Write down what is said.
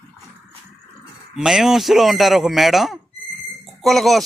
మయంస్లో ఉంటారు ఒక మేడం, కుక్కల కోసం.